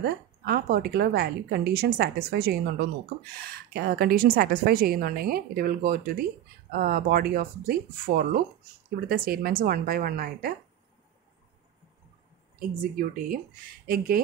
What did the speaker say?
ആ particular value condition satisfy ചെയ്യുന്നുണ്ടോ എന്ന് നോക്കും. കണ്ടീഷൻ സാറ്റിസ്ഫൈ ചെയ്യുന്നുണ്ടെങ്കിൽ it will go to the body of the for loop. ഇവിടുത്തെ statements one by one ആയിട്ട് എക്സിക്യൂട്ട് ചെയ്യും. എഗെയിൻ.